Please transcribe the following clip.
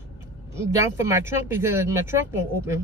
Down for my trunk because my trunk won't open.